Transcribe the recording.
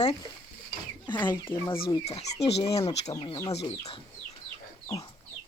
Так? Ай ти, мазулька, сніжиночка моя, мазулька. О.